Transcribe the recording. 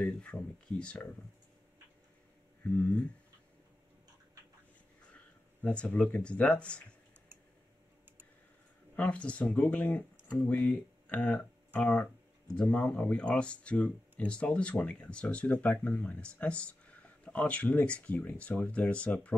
From a key server. Let's have a look into that. After some Googling, we are asked to install this one again. So sudo pacman -s, the Arch Linux keyring. So if there's a